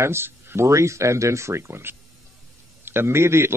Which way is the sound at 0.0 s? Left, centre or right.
Right.